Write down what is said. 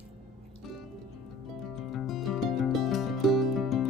(no speech)